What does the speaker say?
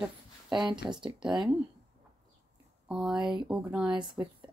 A fantastic day. I organised with